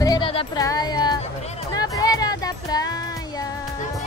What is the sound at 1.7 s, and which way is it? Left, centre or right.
Music, centre.